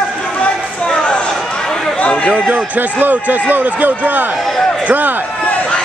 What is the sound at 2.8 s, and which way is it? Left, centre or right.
A man's voice, right.